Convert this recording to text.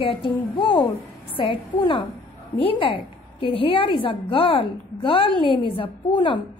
Getting bored, said Poonam. Mean that here is a girl. Girl name is a Poonam.